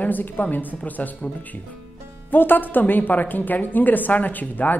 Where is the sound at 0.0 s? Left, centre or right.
Left.